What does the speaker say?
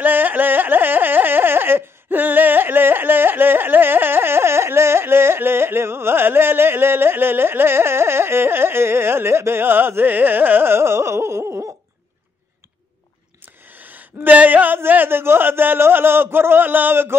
Le le le le le le le le le le le le le le le le le le le le beyazê. Beyazê digot delolo kuro lawiko.